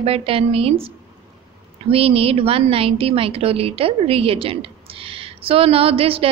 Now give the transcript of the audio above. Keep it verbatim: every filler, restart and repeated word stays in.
By ten means we need one hundred ninety microliter reagent. So now this